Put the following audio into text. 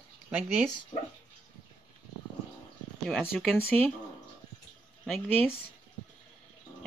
Like this. As you can see, like this.